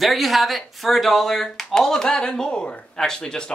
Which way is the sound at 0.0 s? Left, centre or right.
Centre.